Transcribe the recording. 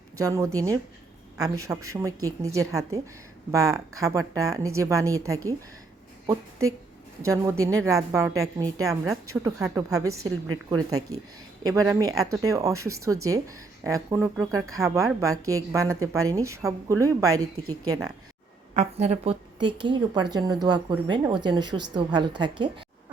জন্মদিনের আমি সবসময় কেক নিজের হাতে বা খাবারটা নিজে বানিয়ে থাকি। প্রত্যেক জন্মদিনের রাত 12টা 1 মিনিটে আমরা ছোটোখাটোভাবে সেলিব্রেট করে থাকি। এবার আমি এতটাই অসুস্থ যে কোনো প্রকার খাবার বা কেক বানাতে পারিনি, সবগুলোই বাইরে থেকে কেনা। আপনারা প্রত্যেকেই রূপার জন্য দোয়া করবেন, ও যেন সুস্থ ভালো থাকে।